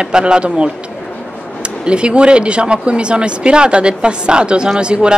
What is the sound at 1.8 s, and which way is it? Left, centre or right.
Speech, right.